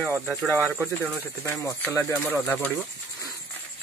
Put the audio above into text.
ଅଧା ଚୁଡ଼ା ବାହାର କରୁଛି, ତେଣୁ ସେଥିପାଇଁ ମସଲା ବି ଆମର ଅଧା ପଡ଼ିବ।